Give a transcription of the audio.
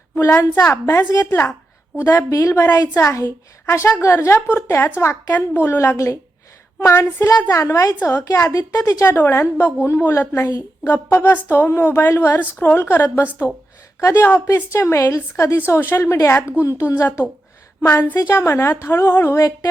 मुलांचा अभ्यास घेतला, उद्या बिल भरायचं आहे, अशा गरजापुरत्याच वाक्यांत बोलू लागले. मानसीला जाणवायचं की आदित्य तिच्या डोळ्यांत बघून बोलत नाही, गप्प बसतो, मोबाईलवर स्क्रोल करत बसतो. कधी ऑफिसचे मेल्स, कधी सोशल मीडियात गुंतून जातो. मानसीच्या मनात हळूहळू एकटे.